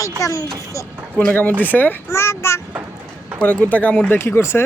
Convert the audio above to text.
কোনে কামড় দিছে? পরে কুত্তা কামড় দিয়ে কি করছে?